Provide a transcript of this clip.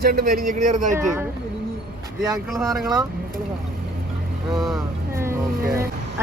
മെലിഞ്ഞിക്കണ് ചെറുതായിട്ട്. ഇത് ഞങ്ങൾക്കുള്ള സാധനങ്ങളാ. ഓക്കെ.